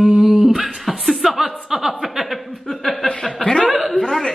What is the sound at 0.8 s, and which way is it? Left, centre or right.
Speech, centre.